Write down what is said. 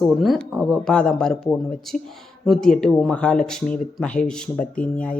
ஒன்று, பாதாம் பருப்பு ஒன்று வச்சு 108 ஓம் மகாலட்சுமி வித் மகே விஷ்ணு பத்தின்யாய.